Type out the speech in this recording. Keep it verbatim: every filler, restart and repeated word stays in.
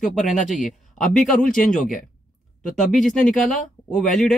के ऊपर रहना चाहिए। अभी का रूल चेंज हो गया है, तो तभी जिसने निकाला वो वैलिड है।